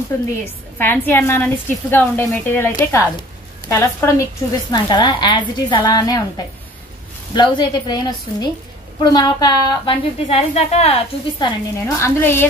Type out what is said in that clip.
ఉంటుంది. Fancy అన్నానని stiff గా ఉండే మెటీరియల్ అయితే కాదు. కలర్స్ కూడా మీకు చూపిస్తున్నాం కదా, as it is అలానే ఉంటాయి. బ్లౌజ్ అయితే ప్లెయిన్ వస్తుంది. ఇప్పుడు మనం ఒక 150 శారీస్ దాకా చూపిస్తానండి నేను. అందులో ఏ